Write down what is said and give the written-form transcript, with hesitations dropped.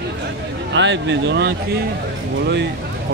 Айб медонанд, ки болои.